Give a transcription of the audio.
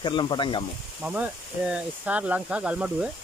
කරලම පටන් ගමු. මම SR Lanka Galmaduwa.